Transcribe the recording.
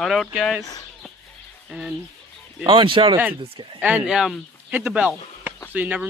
Shout out, guys. And yeah. Oh, and shout out to this guy. And hit the bell so you never.